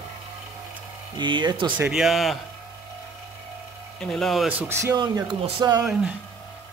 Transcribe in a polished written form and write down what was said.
Y esto sería en el lado de succión, ya como saben.